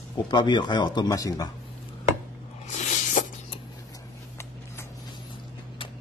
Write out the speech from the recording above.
꽃밥이 과연 어떤 맛인가?